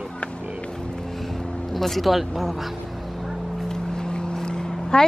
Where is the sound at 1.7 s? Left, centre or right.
Centre.